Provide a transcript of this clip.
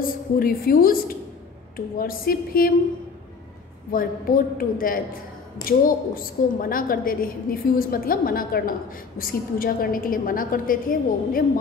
Who refused to worship him were put to death. जो उसको मना करते थे, रिफ्यूज़ मतलब मना करना, उसकी पूजा करने के लिए मना करते थे, वो उन्हें।